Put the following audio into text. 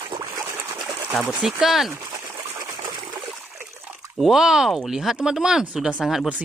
Kita bersihkan. Wow, lihat teman-teman, sudah sangat bersih.